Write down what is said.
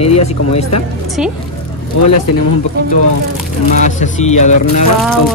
Media, así como esta. ¿Sí? O las tenemos un poquito más así adornadas. Wow,